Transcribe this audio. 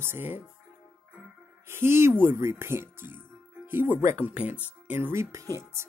Said he would repent you. He would recompense and repent.